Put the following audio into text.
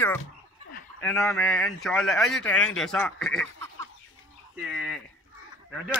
انہاں میں انشاءاللہ ایسی ٹریننگ دیساں کہ۔